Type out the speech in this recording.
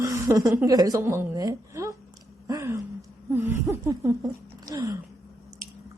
계속 먹네.